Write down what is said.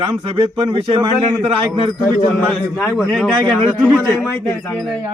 ग्रामसभेत पण विषय मांडल्यानंतर ऐकणारे तुम्हीच आहे, नाही होत न्याय घेणारे तुम्हीच आहे. माहिती आहे चांगलं.